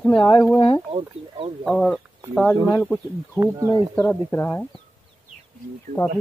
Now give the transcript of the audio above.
में आए हुए हैं और ताजमहल कुछ धूप में इस तरह दिख रहा है, काफी।